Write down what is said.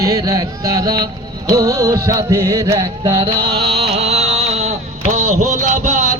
এক তারা, ও সাধের এক তারা, বাহুলা।